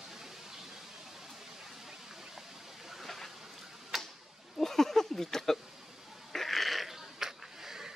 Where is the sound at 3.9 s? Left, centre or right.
Centre.